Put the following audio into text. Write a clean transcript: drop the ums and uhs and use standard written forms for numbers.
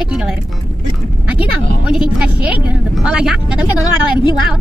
Aqui, galera. Aqui não, onde a gente tá chegando. Olha lá já estamos chegando lá, galera. Viu lá, ó.